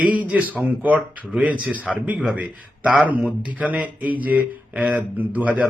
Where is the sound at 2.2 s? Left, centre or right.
Centre.